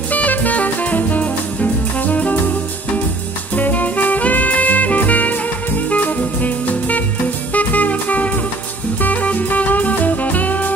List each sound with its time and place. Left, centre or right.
0.1 s music: left
3.5 s music: left